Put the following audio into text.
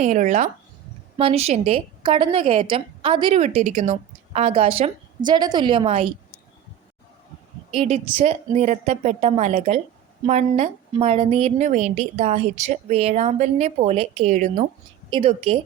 മേലുള്ള മനുഷ്യന്റെ കടന്നുകയറ്റം അതിരുവിട്ടിരിക്കുന്നു. ആകാശം ജഡതുല്യമായി. ഇടിച്ച് നിരത്തപ്പെട്ട മലകൾ, മണ്ണ് മഴനീരിനുവേണ്ടി ദാഹിച്ച് വേഴാമ്പലിനെപ്പോലെ കേഴുന്നു. ഇതൊക്കെ.